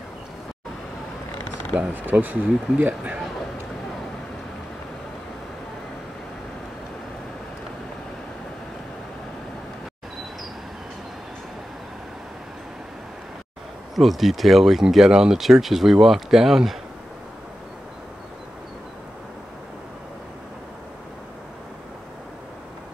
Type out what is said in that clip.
This is about as close as we can get. Little detail we can get on the church as we walk down.